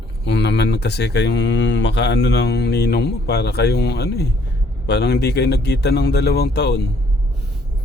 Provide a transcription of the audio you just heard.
Kung naman kasi kayong makaano ng ninong mo, para kayong ano eh. Parang hindi kayo nagkita ng 2 taon.